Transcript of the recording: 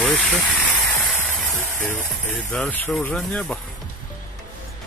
Выше. И дальше уже небо.